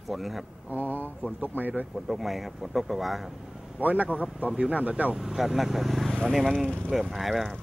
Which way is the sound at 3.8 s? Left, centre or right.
Right.